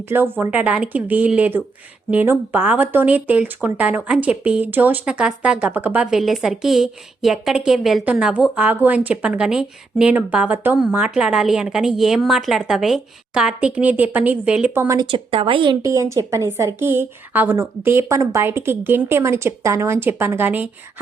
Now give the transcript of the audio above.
ఇంట్లో ఉండడానికి వీల్లేదు, నేను బావతోనే తేల్చుకుంటాను అని చెప్పి జ్యోత్స్న కాస్త గబగబా వెళ్ళేసరికి ఎక్కడికే వెళ్తున్నావు ఆగు అని చెప్పాను. కానీ నేను బావతో మాట్లాడాలి అనగాని ఏం మాట్లాడతావే, కార్తీక్ని దీపని వెళ్ళిపోమని చెప్తావా ఏంటి అని చెప్పనేసరికి అవును దీపను బయటికి గెంటేమని చెప్తాను అని చెప్పాను. కానీ.